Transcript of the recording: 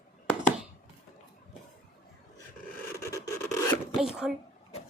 এইখন।